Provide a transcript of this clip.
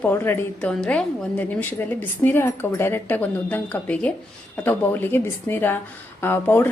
Powder ready ಇತ್ತು ಅಂದರೆ ಒಂದು ನಿಮಿಷದಲ್ಲಿ ಬಿಸಿನೀರೇ ಹಾಕೋ, ಡೈರೆಕ್ಟಾಗಿ ಒಂದು ಉದ್ದನ್ ಕಪ್ಪಿಗೆ ಅಥವಾ ಬೌಲಿಗೆ ಬಿಸಿನೀರ ಪೌಡ್ರ್.